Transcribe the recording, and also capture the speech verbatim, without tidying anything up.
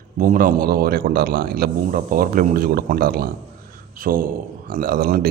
பூம்ரா மொதல் ஓவரே கொண்டாடலாம், இல்லை பூம்ரா பவர் ப்ளே முடிஞ்சு கூட கொண்டாடலாம். ஸோ அந்த அதெல்லாம்.